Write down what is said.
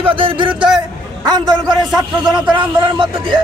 বিরুদ্ধে আন্দোলন করে ছাত্র জনতার আন্দোলনের মধ্য দিয়ে।